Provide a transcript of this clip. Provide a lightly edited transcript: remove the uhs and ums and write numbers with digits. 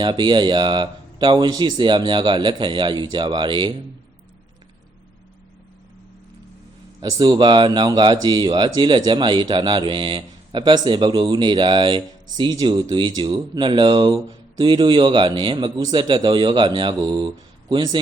များပေးရရာတာဝန်ရှိဆရာများကလက်ခံရယူကြပါတယ်။အဆိုပါနောင်ကားကျေးရွာကျေးလက်ကျန်းမာရေးဌာနတွင် အပတ်စဉ်ဗုဒ္ဓဟူးနေ့တိုင်းဆီးချိုသွေးချိုနှလုံးသွေးတိုးရောဂါနှင့်မကူးစက်တတ်သောရောဂါများကိုကွင်းစင်။